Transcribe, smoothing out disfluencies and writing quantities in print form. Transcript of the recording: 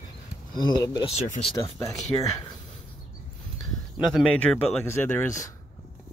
A little bit of surface stuff back here. Nothing major, but like I said, there is